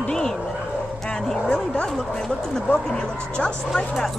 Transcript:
And he really does look, they looked in the book and he looks just like that.